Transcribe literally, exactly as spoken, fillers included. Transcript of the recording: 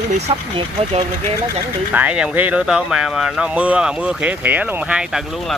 Bị sốc nhiệt môi trường này kia nó vẫn bị. Tại nhiều khi nuôi tôm mà, mà nó mưa mà mưa khỉa khỉa luôn mà hai tuần luôn là.